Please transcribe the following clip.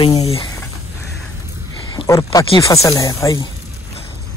रही हैं ये, और पकी फसल है भाई।